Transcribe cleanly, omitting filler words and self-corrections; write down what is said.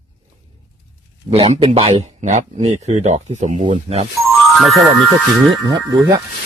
แหลมเป็นใบนะครับ นี่คือดอกที่สมบูรณ์นะครับ ไม่ใช่ว่ามีแค่กิ่งนี้นะครับ ดูฮะ